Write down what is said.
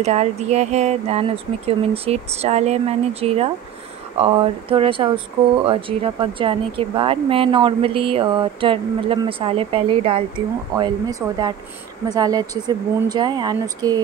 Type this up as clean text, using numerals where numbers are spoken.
डाल दिया है। Then उसमें क्यूमिन सीड्स डाले मैंने, जीरा, और थोड़ा सा उसको जीरा पक जाने के बाद मैं नॉर्मली मतलब मसाले पहले ही डालती हूँ ऑयल में, सो that मसाले अच्छे से भून जाए। एंड उसके